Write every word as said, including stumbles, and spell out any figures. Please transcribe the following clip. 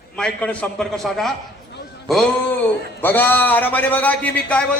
माईककडे संपर्क साधा. हो, बघा, आरामाने बघा की मी काय बोल.